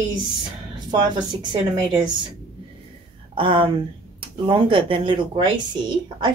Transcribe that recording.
She's 5 or 6 centimeters longer than little Graycee. I